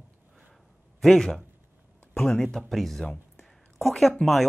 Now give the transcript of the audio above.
Veja, planeta prisão. Qual que é a maior